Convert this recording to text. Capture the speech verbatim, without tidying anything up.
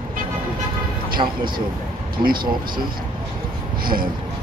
Uh, countless of police officers have.